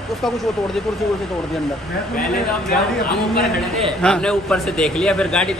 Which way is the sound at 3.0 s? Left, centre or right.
Centre.